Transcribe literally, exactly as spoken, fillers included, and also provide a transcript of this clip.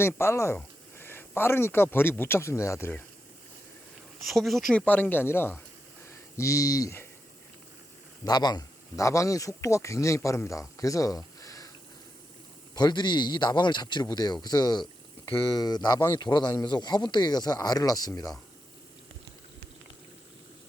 빨라요. 빠르니까 벌이 못 잡습니다, 야들을. 소비소충이 빠른 게 아니라 이 나방, 나방이 속도가 굉장히 빠릅니다. 그래서 벌들이 이 나방을 잡지를 못해요. 그래서 그 나방이 돌아다니면서 화분떡에 가서 알을 낳습니다.